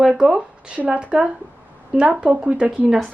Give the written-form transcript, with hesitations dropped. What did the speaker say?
Małego, trzylatka, na pokój taki.